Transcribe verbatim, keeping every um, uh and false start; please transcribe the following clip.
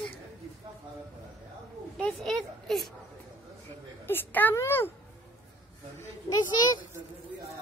This is stem. This is.